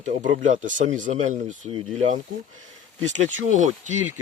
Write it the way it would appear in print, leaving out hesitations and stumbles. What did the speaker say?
Обробляти самі земельну свою ділянку, після чого тільки.